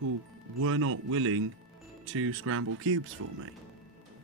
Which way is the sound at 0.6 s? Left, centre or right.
Right.